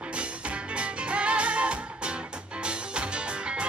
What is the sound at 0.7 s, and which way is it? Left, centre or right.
Music, right.